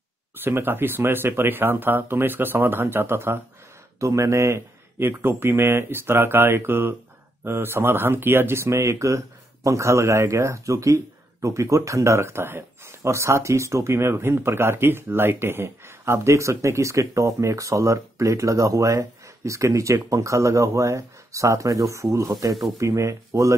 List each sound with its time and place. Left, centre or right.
0.4 s speech: right
4.0 s speech: right